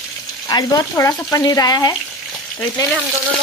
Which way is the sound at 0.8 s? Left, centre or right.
Left.